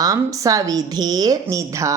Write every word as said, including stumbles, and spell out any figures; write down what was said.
സവിധേ നിധായ.